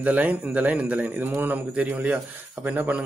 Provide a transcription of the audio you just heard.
இந்த லைன், இந்த லைன், இந்த லைன், இது மூணு நமக்கு தெரியும் இல்லையா? அப்போ என்ன பண்ணுங்க?